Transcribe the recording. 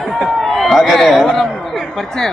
ಹಾಗೇನೆ. ಪರಿಚಯ.